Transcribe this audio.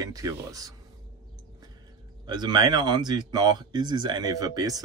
Kennt hier was? Also meiner Ansicht nach ist es eine Verbesserung.